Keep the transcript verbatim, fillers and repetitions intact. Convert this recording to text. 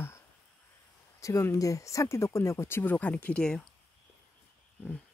지금 이제 산기도 끝내고 집으로 가는 길이에요. 음.